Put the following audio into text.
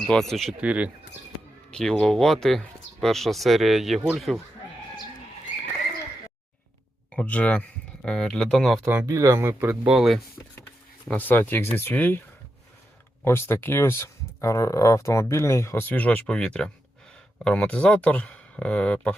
24 кВт. Перша серія є-гольфів. Отже, для даного автомобіля ми придбали на сайті Exist.ua ось такий ось автомобільний освіжувач повітря. Ароматизатор.